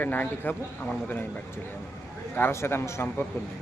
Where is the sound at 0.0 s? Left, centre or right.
Left.